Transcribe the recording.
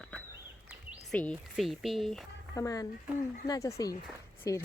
4 ปีประมาณน่าจะสี่